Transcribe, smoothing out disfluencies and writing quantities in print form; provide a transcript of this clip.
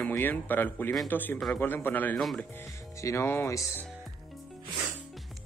Muy bien para los pulimentos, siempre recuerden ponerle el nombre, si no es.